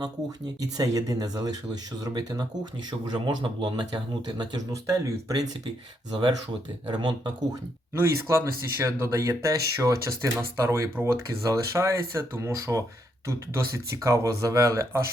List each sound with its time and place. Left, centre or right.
0.0 s speech: right
3.8 s speech: right
4.7 s speech: right
6.1 s speech: right
7.9 s speech: right